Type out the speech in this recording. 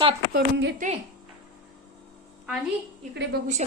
साफ करून घेते. आणि इकडे बघू शकता.